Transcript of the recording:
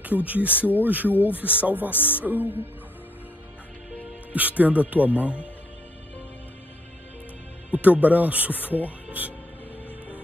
Que eu disse, hoje houve salvação. Estenda a tua mão, o teu braço forte.